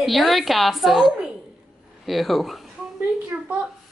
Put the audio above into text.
Uric acid. Foamy. Ew. Don't make your butt.